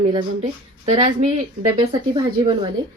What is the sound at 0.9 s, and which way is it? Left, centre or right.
A woman's voice, right.